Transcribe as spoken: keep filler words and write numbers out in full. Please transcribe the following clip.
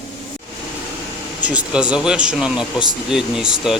Чистка завершена на последній стадії.